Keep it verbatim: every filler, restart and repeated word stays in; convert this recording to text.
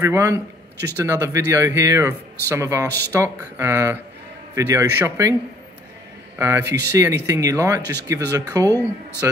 Everyone, just another video here of some of our stock, uh, video shopping. Uh, if you see anything you like, just give us a call. So.